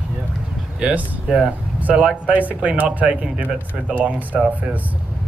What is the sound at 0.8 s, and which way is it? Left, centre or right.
Speech, right.